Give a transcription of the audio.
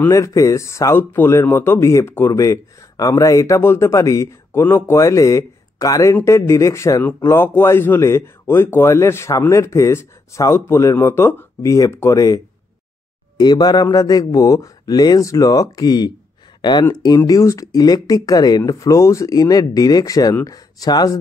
সামনের face south পোলের মতো বিহেভ করবে। আমরা এটা বলতে পারি, কোনো কয়েলে কারেন্টের ডিরেকশন ক্লকওয়াইজ হলে ওই কয়েলের সামনের ফেস সাউথ পোলের মতো বিহেভ করে। এবার আমরা দেখব লেন্স ল কি। An induced electric current flows in a direction such